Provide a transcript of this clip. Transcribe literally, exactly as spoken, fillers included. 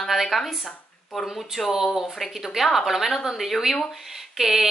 De camisa, por mucho fresquito que haga, por lo menos donde yo vivo, que